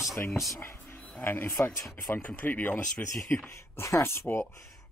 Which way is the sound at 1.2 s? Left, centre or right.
Left.